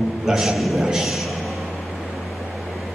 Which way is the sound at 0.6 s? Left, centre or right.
Centre.